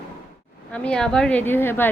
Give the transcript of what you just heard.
আমি আবার রেডি হয়ে।